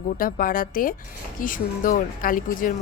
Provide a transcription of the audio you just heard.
গোটা পাড়াতে কি সুন্দর কালী পুজোর।